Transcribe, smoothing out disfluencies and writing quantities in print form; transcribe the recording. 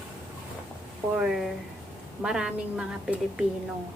Or maraming mga Pilipino.